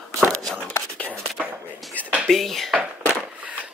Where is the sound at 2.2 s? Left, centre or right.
Centre.